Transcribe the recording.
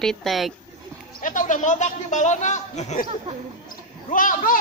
Retake. Eta udah meledak di balona. Dua, go.